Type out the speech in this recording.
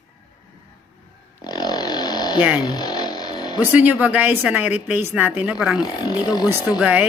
Yan. Gusto nyo ba guys yan ang i-replace natin, no? Parang hindi ko gusto guys.